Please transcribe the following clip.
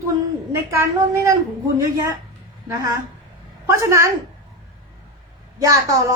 ทุนในการโน่นนี่นั่นของคุณเยอะแยะนะคะ เพราะฉะนั้น อย่าต่อรอง